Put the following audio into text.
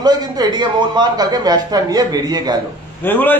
কিন্তু এটিকে মোহনবাগান কালকে ম্যাচটা নিয়ে বেরিয়ে গেল। রেগুলার।